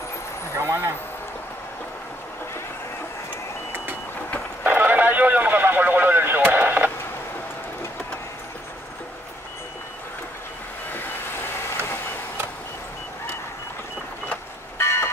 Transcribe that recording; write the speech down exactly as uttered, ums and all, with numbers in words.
Kamana. Sohte aio io me ke pahn kolokol lel sawas.